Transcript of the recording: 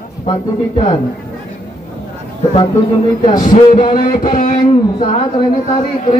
Sepatu Cican. Sepatu Cican. Sudah naik kereng. Usaha kerennya tarik.